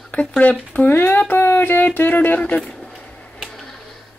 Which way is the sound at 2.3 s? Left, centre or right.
Left.